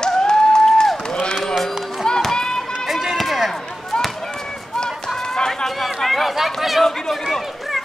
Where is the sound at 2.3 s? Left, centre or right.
Left.